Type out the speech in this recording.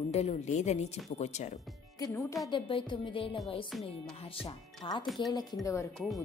గుండెలో లేదని చెప్పుకొచ్చారు. ఇక 179 ఏళ్ల వయసున్న ఈ మహర్ష 25 ఏళ్ల కింద వరకు.